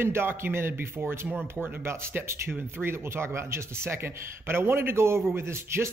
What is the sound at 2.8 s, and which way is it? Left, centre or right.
Speech, right.